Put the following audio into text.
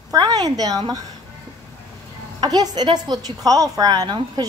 Frying them. I guess that's what you call frying them, because